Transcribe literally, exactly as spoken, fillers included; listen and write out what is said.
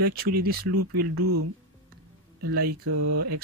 Actually this loop will do like uh,